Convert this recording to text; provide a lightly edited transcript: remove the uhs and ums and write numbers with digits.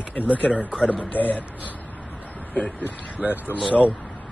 And look at her incredible dad. Bless the Lord. So.